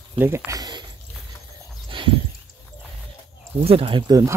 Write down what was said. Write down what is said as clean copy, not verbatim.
เล็กเนี่ย โอ้เสียดายเดินผ่าน